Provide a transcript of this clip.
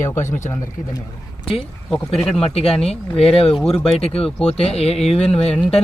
ఈ అవకాశం ఇచ్చిన అందరికీ ధన్యవాదాలు. ఒక పిరికెట్ మట్టి కానీ వేరే ఊరు బయటకు పోతే ఈవెన్ వెంటనే.